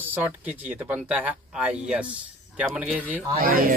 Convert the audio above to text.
Short कीजिए तो बनता है IS। क्या बन गया जी?